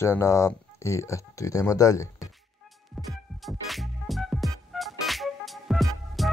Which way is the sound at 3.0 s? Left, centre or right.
Centre.